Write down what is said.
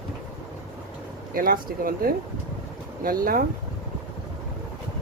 எலாஸ்டிக்கை வந்து நல்லா.